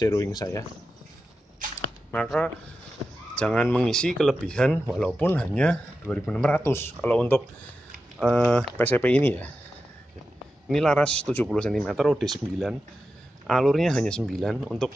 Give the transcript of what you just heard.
Zeroing saya. Maka jangan mengisi kelebihan walaupun hanya 2600. Kalau untuk PCP ini ya. Ini laras 70 cm OD9, alurnya hanya 9 untuk